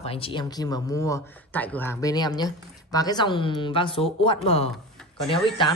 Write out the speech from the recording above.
Và anh chị em khi mà mua tại cửa hàng bên em nhé. Và cái dòng vang số UHM còn X8.